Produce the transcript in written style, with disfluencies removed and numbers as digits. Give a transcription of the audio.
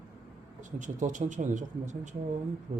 천천히, 더 천천히, 조금만 천천히 풀어.